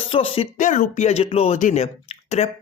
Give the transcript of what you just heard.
670 રૂપિયા જેટલો વધીને.